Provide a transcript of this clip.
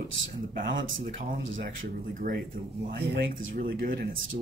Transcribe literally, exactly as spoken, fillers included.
And the balance of the columns is actually really great. The line Yeah. length is really good, and it's still